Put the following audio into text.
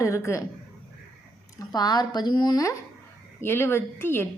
இருக்குது. அப்போ 6 13 78.